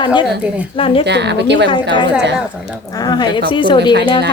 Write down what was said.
ร้านยายตุ่ม จ้า เอาไปเก็บไว้หม่องเก่าจ้ะ เอาให้เอฟซีโชคดีนะคะ